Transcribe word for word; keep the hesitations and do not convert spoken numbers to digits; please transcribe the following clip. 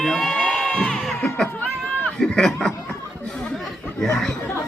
야.